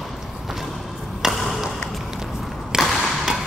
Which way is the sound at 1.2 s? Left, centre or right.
Centre.